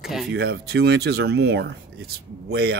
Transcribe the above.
Okay. If you have 2 inches or more, it's way